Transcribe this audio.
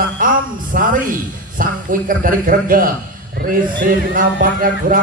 Amsari, sang quicker dari Grenggeng. Receive nampaknya kurang.